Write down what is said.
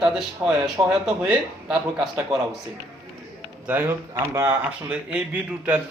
তাদের সহায়তা হয়ে তারপর কাজটা করা উচিত। যাই হোক, আমরা আসলে এই ভিডিওটা।